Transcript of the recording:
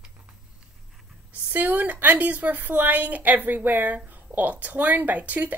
Soon, undies were flying everywhere, all torn by Tooth